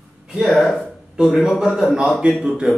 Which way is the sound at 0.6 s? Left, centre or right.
Centre.